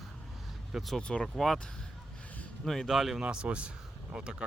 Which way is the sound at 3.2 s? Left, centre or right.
Centre.